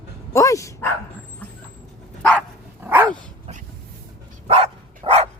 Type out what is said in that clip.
Ой! Ой!